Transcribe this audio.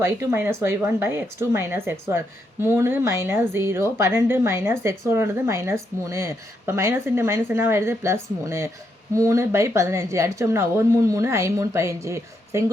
Y2 minus y1 by x2 minus x1. 3 minus 0 12 minus X ஒன்னோடது minus 3. இப்போ minus into minus என்ன ஆயிடுது? Plus 3. 3 by 15 அடித்தோம்னா 1 3 3 ஐ 3 15. செங்குத்து.